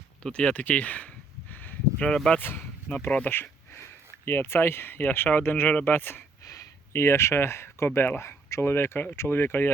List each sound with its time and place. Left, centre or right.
0.2 s a sound: centre
2.0 s speech: centre
2.4 s speech: left
3.2 s a sound: left
4.3 s speech: left
6.4 s speech: left